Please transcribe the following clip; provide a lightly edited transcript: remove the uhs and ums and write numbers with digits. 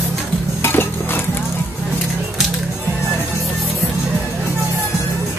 (no speech)